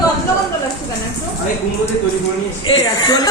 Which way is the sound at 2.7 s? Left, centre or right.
Centre.